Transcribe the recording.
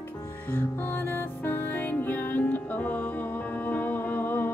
On a fine young oak.